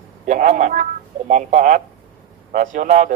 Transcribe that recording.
Yang aman, bermanfaat, rasional, dan